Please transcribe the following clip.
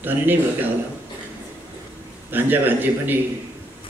धनी नै भएका होला, भान्जा भान्जी पनि।